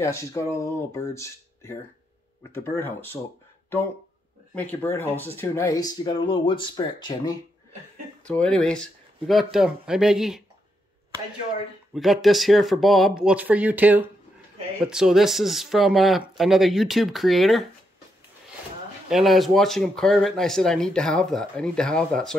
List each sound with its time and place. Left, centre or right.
0.0 s speech: centre
4.6 s speech: centre
8.3 s speech: centre
11.9 s speech: centre
19.0 s speech: centre